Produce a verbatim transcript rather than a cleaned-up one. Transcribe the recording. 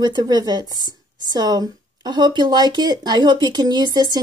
With the rivets. So I hope you like it. I hope you can use this in